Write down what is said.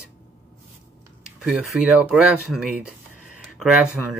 Put your feet out, grab some meat, grab some.